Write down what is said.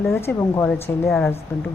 লেগেছে এবং ঘরে ছেলে আর হাজব্যান্ডও।